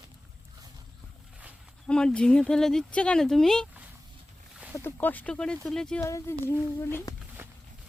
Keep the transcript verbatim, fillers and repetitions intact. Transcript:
আমার ঝিঙে ফেলে দিচ্ছে কেন তুমি? কত কষ্ট করে তুলেছি বলো তো ঝিঙেগুলি।